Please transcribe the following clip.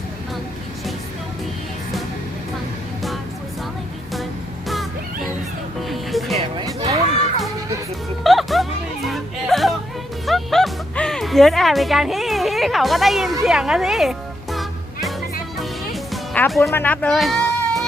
Monkey chased the weasel. The monkey thought 'twas all in good fun. Pop goes the weasel. แอบไหมคุณ ไม่ยืนแอบหรอก ยืนแอบในการที่เขาก็ได้ยินเสียงอะสิ อาปูนมานับเลย